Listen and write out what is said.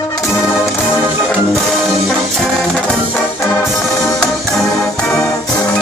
(no speech)